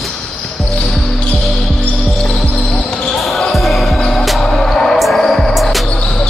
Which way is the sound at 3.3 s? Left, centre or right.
Centre.